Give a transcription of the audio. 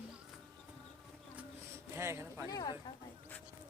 হ্যাঁ, এখানে পানি হয়।